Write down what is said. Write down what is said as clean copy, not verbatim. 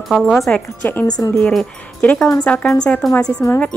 Kalau saya kerjain sendiri. Jadi kalau misalkan saya tuh masih semangat,